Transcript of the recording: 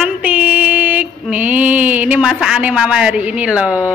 Cantik. Nih, ini masakannya mama hari ini loh.